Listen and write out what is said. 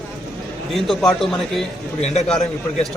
దీంతో పాటు మనకి ఇప్పుడు ఎండాకాలం ఇప్పటికే.